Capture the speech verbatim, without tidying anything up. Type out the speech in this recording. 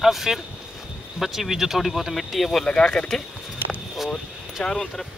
अब फिर बची हुई जो थोड़ी बहुत मिट्टी है वो लगा करके और चारों तरफ।